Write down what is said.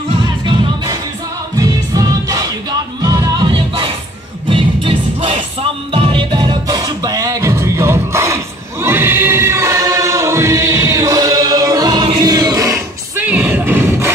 Rise gonna make you zombies someday. You got mud on your face, big disgrace. Somebody better put your bag into your place. We will rock you. Sing it.